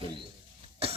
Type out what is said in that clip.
કરીએ.